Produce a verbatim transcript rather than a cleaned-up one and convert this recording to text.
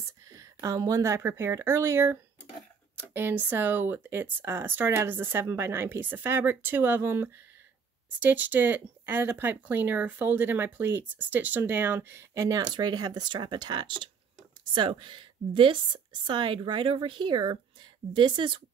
Um, one that I prepared earlier. And so it's uh, started out as a seven by nine piece of fabric, two of them, stitched it, added a pipe cleaner, folded in my pleats, stitched them down, and now it's ready to have the strap attached. So this side right over here, this is